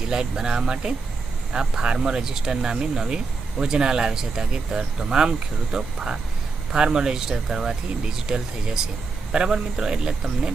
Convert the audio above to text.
Delight બનાવવા માટે આ ફાર્મર રજિસ્ટર નામની નવી યોજના લાવી છે, તાકી તમામ ખેડૂતો ફાર્મર રજિસ્ટર કરવાથી ડિજિટલ થઈ જશે, બરાબર મિત્રો? એટલે તમને.